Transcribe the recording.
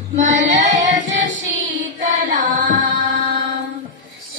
मलयज शीतलाम्।